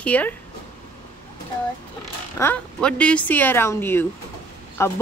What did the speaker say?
Here? Huh? What do you see around you? A